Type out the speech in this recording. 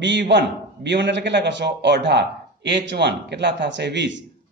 B1, B1 એટલે કેટલા કરશો? 18. H1 કેટલા થશે? 20.